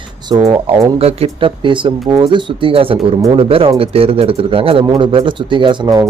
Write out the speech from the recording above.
So அவங்க கிட்ட பேசும்போது ஸ்ருதிஹாசன் ஒரு 3 பேர் அவங்க தேர்ந்தெடுத்திருக்காங்க. அந்த 3 பேரில் ஸ்ருதிஹாசன் அவங்க.